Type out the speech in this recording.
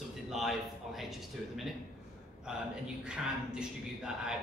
Something live on HS2 at the minute, and you can distribute that out.